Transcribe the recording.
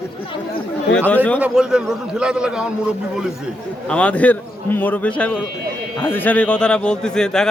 প্রিয় দর্শক, বলতেন রসুন ফেলাতে লাগে আমার মুরব্বী বলেছে। আমাদের মুরব্বী সাহেব হাজি সাহেব এই কথাটা বলতেছে। দেখা।